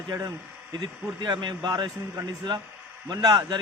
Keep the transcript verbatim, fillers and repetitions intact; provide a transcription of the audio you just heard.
చేయడం ఇది పూర్తిగా మేము భారతదేశం నుంచి ఖండిస్తున్నాం. మొన్న జరిగిన.